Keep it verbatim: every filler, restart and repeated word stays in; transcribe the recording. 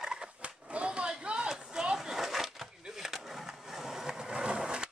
Oh my God, stop it! You.